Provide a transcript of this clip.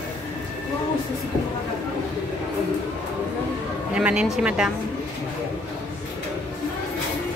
Yamanin si Madam.